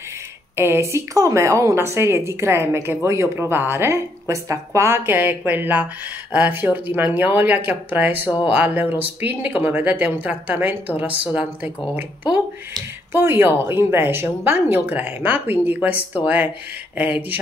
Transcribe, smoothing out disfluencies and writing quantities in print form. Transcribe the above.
E siccome ho una serie di creme che voglio provare, questa qua che è quella fior di magnolia che ho preso all'Eurospin, come vedete è un trattamento rassodante corpo. Poi ho invece un bagno crema, quindi questo è